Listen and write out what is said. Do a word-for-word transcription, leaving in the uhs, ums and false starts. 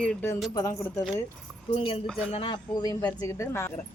விட்டு வந்து இப்போ தான் கொடுத்தது. தூங்கி எழுந்திரிச்சிருந்தேன்னா பூவையும் பறிச்சுக்கிட்டு நான்.